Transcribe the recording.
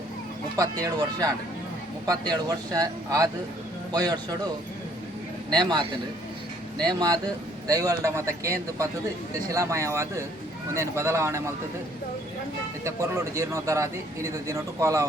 37 ವರ್ಷ ಆಂಡ್. 37 ವರ್ಷ ಆದ್ ಪೋಯಿ ವರ್ಷಡು ನೇಮ ಆತಂಡು. ನೇಮ ಆದ್ ದೈವಲ್ಡ ಮತ ಕೇಂದ್ ಪತ್ತದು ಇತ್ತೆ ಶಿಲಾಮಯವಾದ ಒಂದೇನು ಬದಲಾವಣೆ ಮಲ್ತದು ಇತ್ತೆ ಪೊರ್ಲುಡು ಜೀರ್ಣೋದ್ಧಾರ ಆದಿ ಇನಿತ ದಿನೊಟು ಕೋಲ.